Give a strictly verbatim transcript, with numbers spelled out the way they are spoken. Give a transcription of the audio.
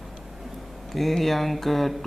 Oke, yang kedua.